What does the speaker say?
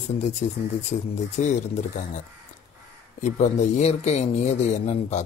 சிந்திச்சு சிந்திச்சு சிந்திச்சு இருந்திருக்காங்க. இப்போ அந்த இயற்கையின் நியதி என்னன்னு பார்த்தா.